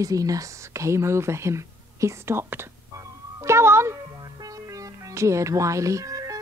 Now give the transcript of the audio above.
Dizziness came over him. He stopped. "Go on," jeered Wiley.